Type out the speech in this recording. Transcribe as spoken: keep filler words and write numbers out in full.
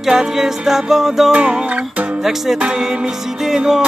Cicatrice d'abandon, d'accepter mes idées noires.